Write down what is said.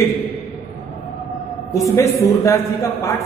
उसमें सूरदास जी का पाठ।